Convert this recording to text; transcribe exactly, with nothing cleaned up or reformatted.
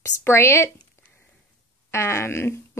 spray it um,